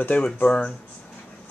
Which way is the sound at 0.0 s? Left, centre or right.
Left.